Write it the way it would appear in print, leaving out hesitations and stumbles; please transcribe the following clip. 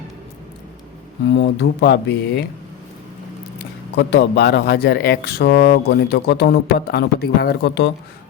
মধু পাবে কত? 12,100 গণিত কত অনুপাত, আনুপাতিক ভাগার কত?